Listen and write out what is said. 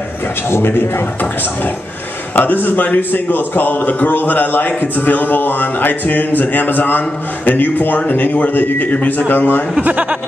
Gotcha. Well, maybe a comic book or something. This is my new single. It's called A Girl That I Like. It's available on iTunes and Amazon and YouPorn and anywhere that you get your music online.